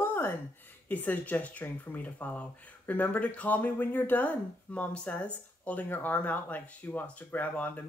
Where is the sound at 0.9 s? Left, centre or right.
Left.